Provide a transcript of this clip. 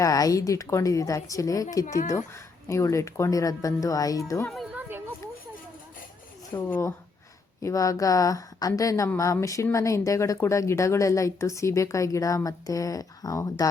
ಐದು ಇಟ್ಕೊಂಡಿದ್ದು ಆ್ಯಕ್ಚುಲಿ ಕಿತ್ತಿದ್ದು. ಇವಳು ಇಟ್ಕೊಂಡಿರೋದು ಬಂದು ಐದು. ಸೊ ಇವಾಗ ಅಂದರೆ ನಮ್ಮ ಮಿಷಿನ್ ಮನೆ ಹಿಂದೆಗಡೆ ಕೂಡ ಗಿಡಗಳೆಲ್ಲ ಇತ್ತು, ಸೀಬೆಕಾಯಿ ಗಿಡ ಮತ್ತು.